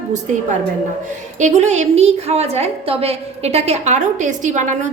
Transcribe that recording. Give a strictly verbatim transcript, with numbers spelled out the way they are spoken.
বুঝতেই পারবেন না। এগুলো এমনিই খাওয়া যায়, তবে এটাকে আরও টেস্টি বানানোর।